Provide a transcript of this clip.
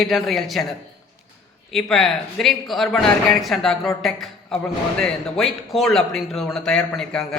Real channel. இப்போ green carbon organics and Agrotech அவங்க வந்து இந்த ஒயிட் கோல் அப்படின்றது ஒன்று தயார் பண்ணியிருக்காங்க.